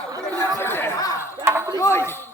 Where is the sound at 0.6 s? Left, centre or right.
Left.